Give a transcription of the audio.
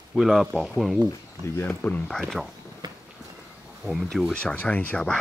为了保护文物，里边不能拍照，我们就想象一下吧。